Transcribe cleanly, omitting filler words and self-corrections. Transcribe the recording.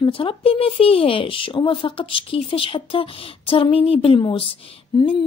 ربي ما فيهاش، وما فقدش كيفاش حتى ترميني بالموس. من.